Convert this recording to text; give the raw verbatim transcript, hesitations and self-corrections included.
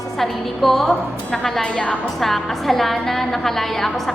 Sa sarili ko, nakalaya ako sa kasalanan, nakalaya ako sa